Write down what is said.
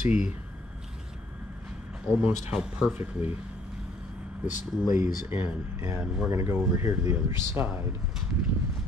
See almost how perfectly this lays in, and we're going to go over here to the other side.